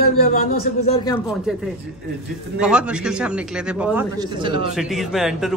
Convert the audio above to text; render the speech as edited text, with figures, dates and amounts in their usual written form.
जवानों से गुजर के हम पहुंचे थे। जितने बहुत मुश्किल से हम निकले थे, बहुत मुश्किल से लाहौर। सिटीज में एंटर।